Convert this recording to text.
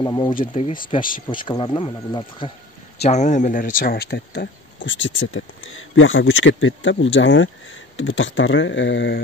Мына могу жердеги спящий почкаларынан мына булардыкы жаңы эмелери чыга баштайт да, куститься этет. Буяка күч кетпейт да, бул жаңы бутактары.